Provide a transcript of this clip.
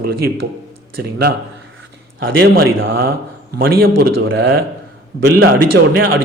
உங்களுக்கு இப்போது, சரிங்களா? அதே மாதிரி தான் மணியை பொறுத்தவரை பெல்லை அடித்த உடனே.